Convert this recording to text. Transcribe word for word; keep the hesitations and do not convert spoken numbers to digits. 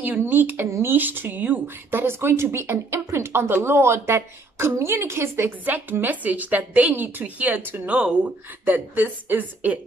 Unique and niche to you, that is going to be an imprint on the Lord that communicates the exact message that they need to hear to know that this is it.